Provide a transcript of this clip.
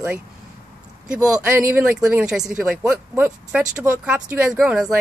Like, people, and even like living in the Tri-Cities, people are like, what vegetable crops do you guys grow? And I was like,